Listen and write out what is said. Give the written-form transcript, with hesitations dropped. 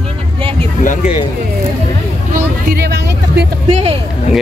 Nggih. Lah nggih. Wong direwangi tebih-tebih.